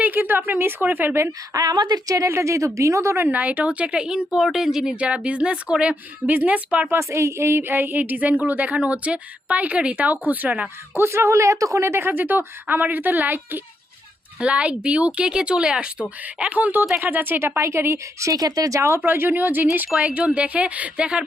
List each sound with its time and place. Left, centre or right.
0.0 s speech: right
2.1 s speech: right
3.2 s speech: right; by 4.9 s centre
4.9 s speech: right
6.2 s speech: right
6.9 s speech: right
10.1 s speech: right
10.9 s a woman's voice: right
14.3 s speech: right
17.6 s speech: right
19.0 s a woman's voice: right
20.0 s speech: right